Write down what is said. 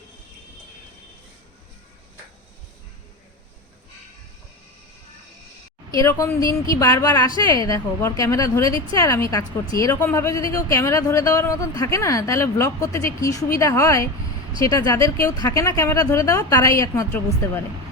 এরকম দিন কি বারবার আসে? দেখো বর ক্যামেরা ধরে দিচ্ছে আর আমি কাজ করছি। এরকমভাবে যদি কেউ ক্যামেরা ধরে দেওয়ার মতন থাকে না, তাহলে ব্লগ করতে যে কী সুবিধা হয় সেটা যাদের কেউ থাকে না ক্যামেরা ধরে দেওয়া, তারাই একমাত্র বুঝতে পারে।